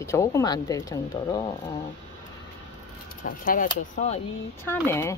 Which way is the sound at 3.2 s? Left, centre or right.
Left.